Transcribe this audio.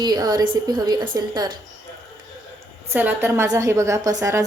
Recipe हवी असेल तर. चला तर माझा हे बघा पसारा.